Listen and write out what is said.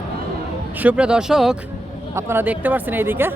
সুপ্রিয় দর্শক, আপনারা দেখতে পাচ্ছেন এইদিকে।